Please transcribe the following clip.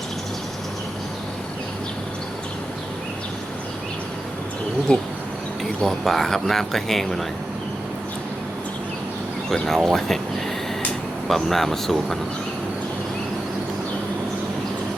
โอ้โห นี่บ่อปลาครับ น้ำก็แห้งไปหน่อย เปิ้นเอาไว้ ปั๊มน้ำมาสูบมัน